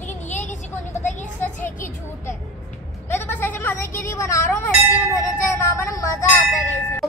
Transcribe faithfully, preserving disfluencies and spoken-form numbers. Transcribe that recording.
लेकिन ये किसी को नहीं पता कि ये सच है कि झूठ है। मैं तो बस ऐसे मजे के लिए बना रहा हूँ, हंसी में भरे चाहे ना बना, मजा आता है।